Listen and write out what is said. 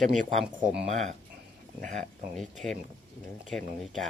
จะมีความคมมาก นะฮะตรงนี้เข้มตรงนี้เข้มตรงนี้จาง